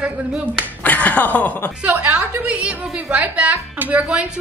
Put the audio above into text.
Move. So after we eat, we'll be right back, and we are going to